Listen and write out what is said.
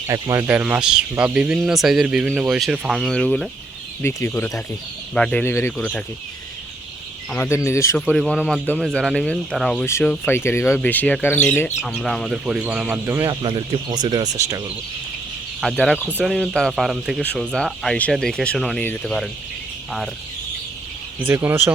1 মাস, 1.5 মাস বা বিভিন্ন সাইজের বিভিন্ন বয়সের ফার্মেরগুলো বিক্রি করে থাকি বা ডেলিভারি করে থাকি। আমাদের নিজস্ব পরিবহনের মাধ্যমে যারা নেবেন তারা অবশ্যই পাইকারিভাবে বেশি আকারে নিলে আমরা আমাদের পরিবহনের মাধ্যমে আপনাদেরকে পৌঁছে দেওয়ার চেষ্টা করব। আর যারা খুচরা নেবেন তারা ফার্ম থেকে সোজা আইসা দেখে শুনে নিয়ে যেতে পারেন। আর যে কোনো সময়।